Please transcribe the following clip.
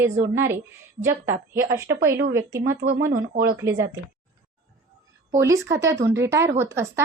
जोडणारे जगताप हे अष्टपैलू व्यक्तिमत्व म्हणून ओळखले जाते. पोलीस खात्यातून रिटायर होत असताना.